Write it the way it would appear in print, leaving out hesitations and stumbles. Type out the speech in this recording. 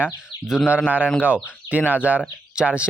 Junnar Narayangaon 3400.